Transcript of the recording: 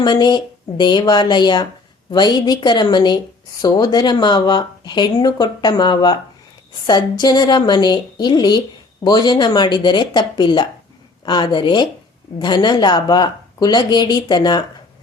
ಮನೆ ದೇವಾಲಯ, ವೈದಿಕರ ಮನೆ, ಸೋದರ ಮಾವ, ಹೆಣ್ಣು ಕೊಟ್ಟ ಮಾವ, ಸಜ್ಜನರ ಮನೆ, ಇಲ್ಲಿ ಭೋಜನ ಮಾಡಿದರೆ ತಪ್ಪಿಲ್ಲ. ಆದರೆ ಧನಲಾಭ, ಕುಲಗೇಡಿತನ.